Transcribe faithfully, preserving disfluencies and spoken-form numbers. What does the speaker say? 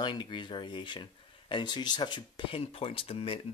Nine degrees variation. And so you just have to pinpoint the,